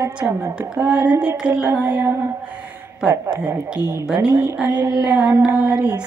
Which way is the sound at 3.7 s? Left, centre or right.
Centre.